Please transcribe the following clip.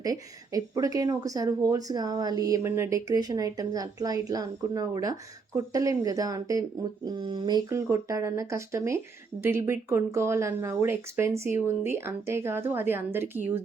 ఎప్పటికైనా ఒకసారి హోల్స్ కావాలి, ఏమన్నా డెకరేషన్ ఐటమ్స్ అట్లా ఇట్లా అనుకున్నా కూడా కొట్టలేం కదా. అంటే మేకులు కొట్టాడన్నా కష్టమే, డ్రిల్ బిట్ కొనుక్కోవాలన్నా కూడా ఎక్స్పెన్సివ్ ఉంది. అంతేకాదు అది అందరికీ యూజ్.